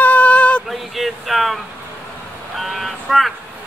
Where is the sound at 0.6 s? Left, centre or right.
Centre.